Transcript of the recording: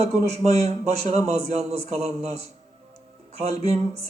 Konuşmayı başaramaz yalnız kalanlar. Kalbim.